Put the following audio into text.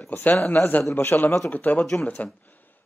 والثاني أن أزهد البشر لم يترك الطيبات جملة.